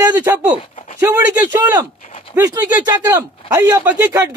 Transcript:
లేదు చెప్పు. శివుడికి శూలం, విష్ణుకి చక్రం, అయ్యప్పకి ఖడ్గం.